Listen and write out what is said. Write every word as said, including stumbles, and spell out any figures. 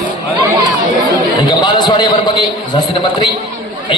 ಈಗ ಬಾಲಸ್ವಾಡಿಯ ಪರವಾಗಿ Jersey number three.